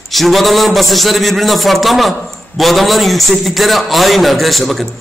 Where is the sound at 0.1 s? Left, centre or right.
Centre.